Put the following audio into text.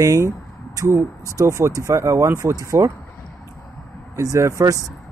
Lane 2 store 45, 144 is the first.